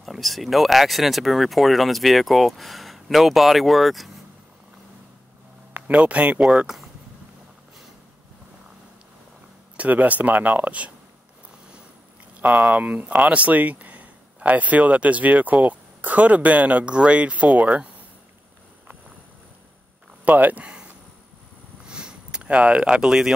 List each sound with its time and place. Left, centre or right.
0.0 s speech: centre
5.7 s a sound: right
5.9 s speech: right
9.8 s speech: right
12.4 s speech: centre
12.7 s speech: right
20.2 s speech: right
20.6 s a sound: centre